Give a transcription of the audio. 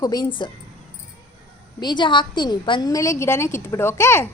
Beans ಬೀಜ ಹಾಕ್ತೀನಿ, ಬಂದಮೇಲೆ ಗಿಡನೇ ಕಿತ್ಬಿಡು, ಓಕೆ?